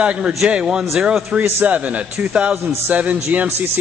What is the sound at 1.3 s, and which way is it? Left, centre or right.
Speech, right.